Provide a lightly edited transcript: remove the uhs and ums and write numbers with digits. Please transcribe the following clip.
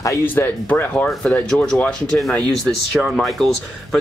I used that Bret Hart for that George Washington, and I used this Shawn Michaels for